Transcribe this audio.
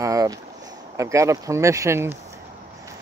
I've got a permission.